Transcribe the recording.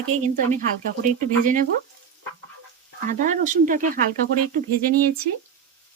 কিন্তু আমি হালকা করে একটু ভেজে নেব। আদা রসুনটাকে হালকা করে একটু ভেজে নিয়েছি।